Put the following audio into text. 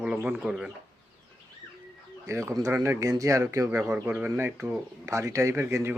অবলম্বন করবেন। এরকম ধরনের গেঞ্জি আর কেউ ব্যবহার করবেন না, একটু ভারী টাইপের গেঞ্জি।